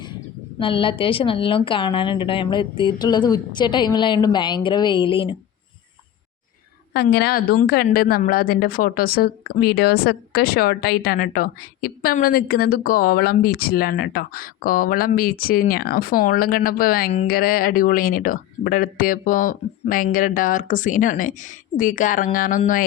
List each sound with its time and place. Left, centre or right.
0.6 s a woman's voice: left
6.9 s a woman's voice: left